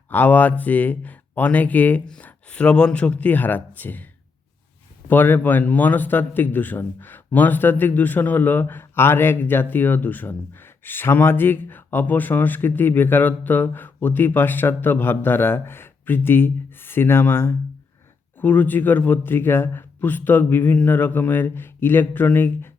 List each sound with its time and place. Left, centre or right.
0.1 s a man's voice: left